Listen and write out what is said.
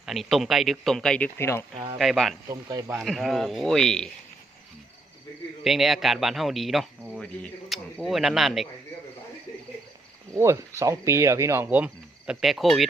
อันนี้ต้มไก่ดึกต้มไก่ดึกพี่น้อง ครับ ไก่บ้าน ต้มไก่บ้านครับ โอ้ยเป็นไงอากาศบ้านเฮาดีเนาะ โอ้ยดี โอ้ยนานๆเด็กโอ้ย2 ปีแล้วพี่น้องผมตั้งแต่โควิด